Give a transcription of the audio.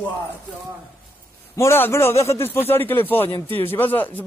Morad, bro, déjate esposar y que le follen, tío. Si vas a.